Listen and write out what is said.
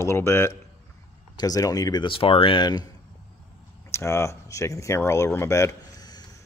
A little bit because they don't need to be this far in. Shaking the camera all over my bed.